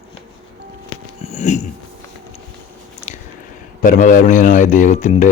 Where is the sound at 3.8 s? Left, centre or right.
Left.